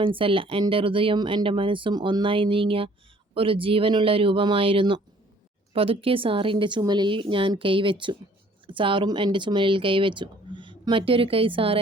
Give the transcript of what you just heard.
അല്ല, എന്റെ ഹൃദയവും എന്റെ മനസ്സും ഒന്നായി നീങ്ങിയ ഒരു ജീവനുള്ള രൂപമായിരുന്നു. പതുക്കെ സാറിന്റെ ചുമലിൽ ഞാൻ കൈവച്ചു. സാറും എന്റെ ചുമലിൽ കൈവച്ചു. മറ്റൊരു കൈ സാറ്.